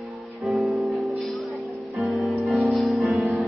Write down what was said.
(no speech)